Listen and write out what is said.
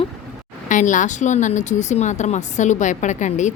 And లాస్ట్లో నన్ను చూసి మాత్రం అస్సలు భయపడకండి.